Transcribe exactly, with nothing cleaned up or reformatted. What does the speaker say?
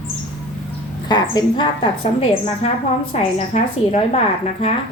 ค่ะเป็นผ้าตัดสำเร็จนะคะ พร้อมใส่นะคะ สี่ร้อย บาทนะคะ